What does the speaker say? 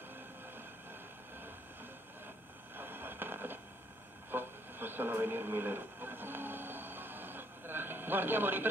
Possano venirmi le Guardiamo.